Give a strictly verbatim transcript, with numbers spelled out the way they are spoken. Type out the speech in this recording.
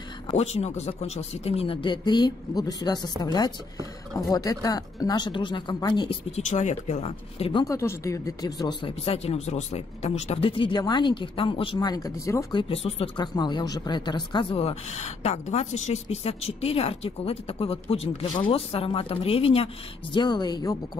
Очень много закончилось витамина дэ три. Буду сюда составлять. Вот это наша дружная компания из пяти человек пила. Ребенку я тоже даю дэ три взрослый, обязательно взрослый. Потому что в дэ три для маленьких там очень маленькая дозировка и присутствует крахмал. Я уже про это рассказывала. Так, двадцать шесть пятьдесят четыре артикул. Это такой вот пудинг для волос с ароматом ревеня. Сделала ее буквально.